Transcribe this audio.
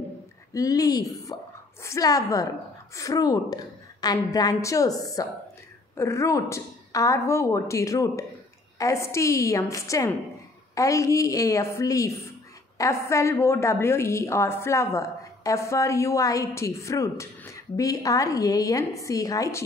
Leaf, flower, fruit and branches. Root, R-O-O-T, root. S-T-E-M, stem. L-E-A-F, leaf. F-L-O-W-E-R, flower. F-R-U-I-T, fruit. B-R-A-N-C-H.